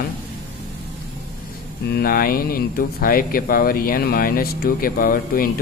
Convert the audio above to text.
9 into 5 के power n minus 2 के power 2 into.